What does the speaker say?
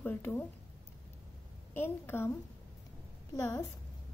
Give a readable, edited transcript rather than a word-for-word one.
Equal to income plus.